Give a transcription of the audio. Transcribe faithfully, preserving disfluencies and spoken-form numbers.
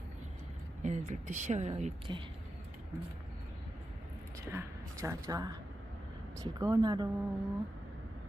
얘네들도 쉬어요 이때. 음. 자, 좋아 좋아. 즐거운 하루.